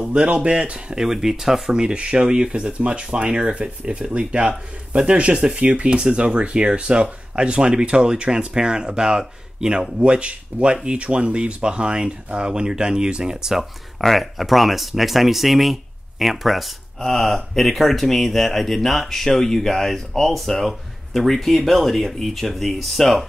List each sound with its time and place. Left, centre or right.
0.1 s speech: right
0.9 s speech: centre
14.0 s speech: centre
17.0 s speech: centre